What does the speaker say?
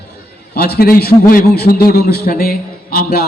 আজকের এই শুভ এবং সুন্দর অনুষ্ঠানে আমরা।